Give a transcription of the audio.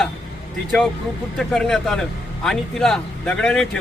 तिच्यावर क्रूरकृत्य करण्यात आलं आणि तिला दगडाने.